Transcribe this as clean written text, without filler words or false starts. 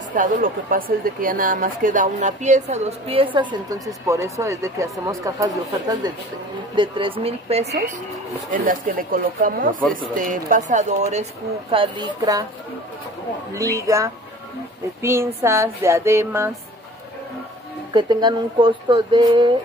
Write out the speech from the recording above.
Estado. Lo que pasa es de que ya nada más queda una pieza, dos piezas, entonces por eso es de que hacemos cajas de ofertas de 3,000 pesos en las que le colocamos pasadores, cuca, licra, liga, de pinzas, diademas, que tengan un costo de